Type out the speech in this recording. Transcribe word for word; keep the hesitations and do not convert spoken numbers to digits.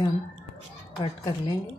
हम कट कर लेंगे।